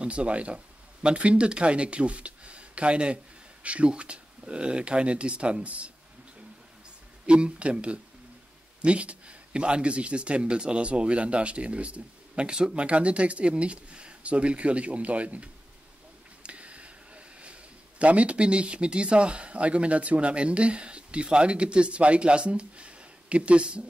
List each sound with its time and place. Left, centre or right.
0.0 s speech: right
7.2 s speech: right